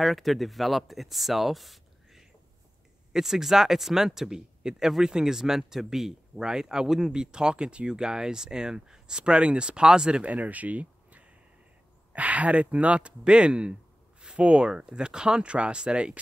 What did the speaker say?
Character developed itself. It's meant to be. Everything is meant to be, right? I wouldn't be talking to you guys and spreading this positive energy had it not been for the contrast that I